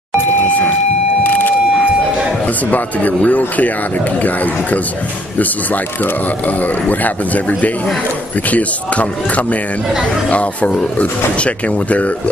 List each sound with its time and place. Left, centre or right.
1.2 s vehicle: left
2.4 s speech: left